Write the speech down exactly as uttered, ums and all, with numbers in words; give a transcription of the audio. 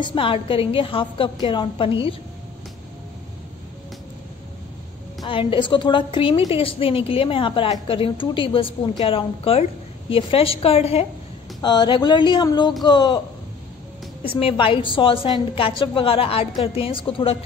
इसमें ऐड करेंगे half cup के अराउंड पनीर। एंड इसको थोड़ा क्रीमी टेस्ट देने के लिए मैं यहाँ पर ऐड कर रही हूँ to table spoon के अराउंड कर्ड। ये फ्रेश कर्ड है। रेगुलरली हम लोग uh, इसमें white sauce and ketchup वगैरह ऐड करते हैं, इसको थोड़ा।